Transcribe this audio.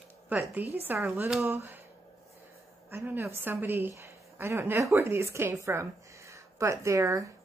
But these are little, I don't know if somebody, I don't know where these came from, but they're